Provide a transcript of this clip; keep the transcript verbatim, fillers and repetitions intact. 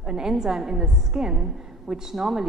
An enzyme in the skin, which normally